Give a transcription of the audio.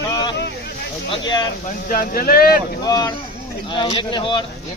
11 55 16, 1 ને 16.